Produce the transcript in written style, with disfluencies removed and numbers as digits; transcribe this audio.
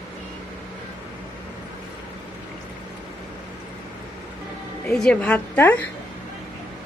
এই যে ভাতটা।